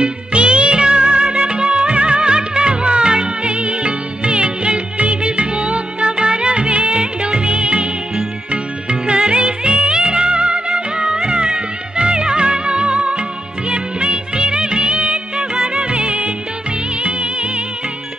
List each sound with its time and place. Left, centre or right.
0.0 s music: right
13.7 s music of bollywood: right
17.0 s music: right